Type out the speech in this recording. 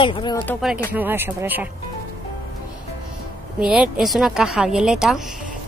Bueno, rebotó para que se me vaya por allá. Miren, es una caja violeta.